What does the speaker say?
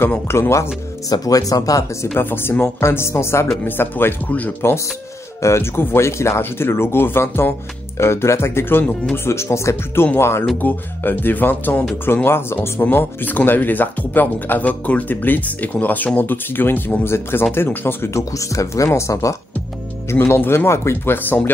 comme en Clone Wars. Ça pourrait être sympa, après c'est pas forcément indispensable, mais ça pourrait être cool je pense. Du coup vous voyez qu'il a rajouté le logo 20 ans de l'attaque des clones, donc nous je penserais plutôt moi à un logo des 20 ans de Clone Wars en ce moment, puisqu'on a eu les ARC Troopers, donc Havoc, Colt et Blitz, et qu'on aura sûrement d'autres figurines qui vont nous être présentées, donc je pense que Dooku ce serait vraiment sympa. Je me demande vraiment à quoi il pourrait ressembler.